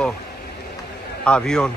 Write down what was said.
Avión.